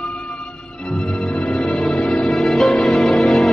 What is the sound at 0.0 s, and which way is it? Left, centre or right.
Music, centre.